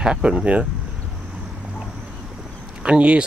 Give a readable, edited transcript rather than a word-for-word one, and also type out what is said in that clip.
Happened, you know. And years